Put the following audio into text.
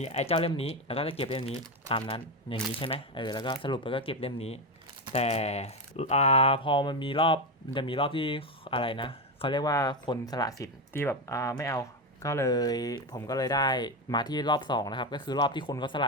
ไอ้เจ้าเล่มนี้แล้วก็จะเก็บเล่มนี้ตามนั้นอย่างนี้ใช่ไหมเออแล้วก็สรุปแล้วก็เก็บเล่มนี้ แต่ พอมันมีรอบมันจะมีรอบที่อะไรนะเขาเรียกว่าคนสละสิทธิ์ที่แบบไม่เอาก็เลยผมก็เลยได้มาที่รอบสองนะครับ ก็คือรอบที่คนเขาสละ